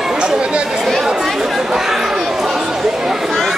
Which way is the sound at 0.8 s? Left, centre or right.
Centre.